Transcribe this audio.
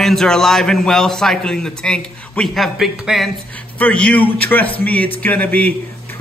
Lions are alive and well, cycling the tank. We have big plans for you. Trust me, it's gonna be